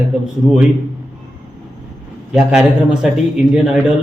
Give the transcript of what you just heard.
कार्यक्रम सुरू होईल. या कार्यक्रमासाठी इंडियन आयडल.